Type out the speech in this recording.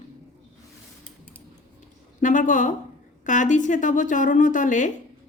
Number গ, কাঁদিছে তব চরণতলে।